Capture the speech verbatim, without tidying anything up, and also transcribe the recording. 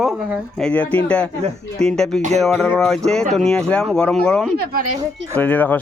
এই যে তিনটা তিনটা পিৎজা অর্ডার করা হয়েছে, তো নিয়ে আসলাম গরম গরম। তো এই যে দেখো।